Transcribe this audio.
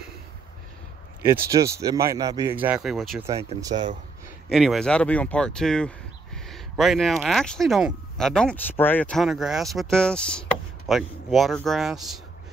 It's just, it might not be exactly what you're thinking. So anyways, that'll be on part two. Right now, I actually don't spray a ton of grass with this, like water grass.